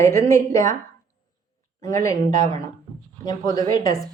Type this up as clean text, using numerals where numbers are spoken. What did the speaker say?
വരുന്നില്ല, നിങ്ങൾ ഉണ്ടാവണം. ഞാൻ പൊതുവേ.